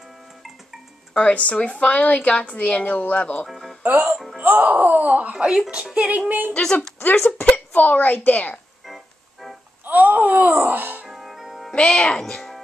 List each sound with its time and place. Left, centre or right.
1.1 s a woman's voice: left
3.4 s speech: centre
3.8 s speech: right
5.3 s music: centre; by 6.5 s right
6.5 s a woman's voice: centre
7.0 s speech: left
8.8 s organ: centre
9.8 s music: right
11.1 s music: centre
11.7 s a woman's voice: left
12.2 s speech: centre